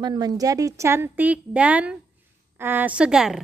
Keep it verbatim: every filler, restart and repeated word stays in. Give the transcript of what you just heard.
Menjadi cantik dan uh, segar.